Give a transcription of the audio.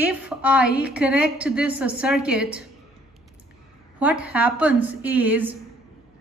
If I connect this circuit, what happens is